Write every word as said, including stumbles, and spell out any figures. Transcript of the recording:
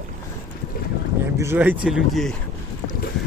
Не обижайте людей.